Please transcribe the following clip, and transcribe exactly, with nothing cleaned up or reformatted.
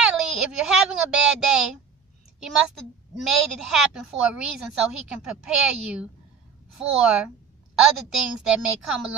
If you're having a bad day, he must have made it happen for a reason so he can prepare you for other things that may come along.